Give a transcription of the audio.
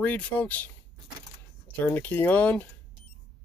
Read, folks. Turn the key on.